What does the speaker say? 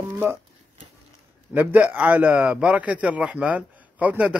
نبدأ على بركة الرحمن. خوتنا.